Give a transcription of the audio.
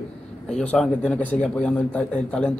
Ellos saben que tienen que seguir apoyando el talento.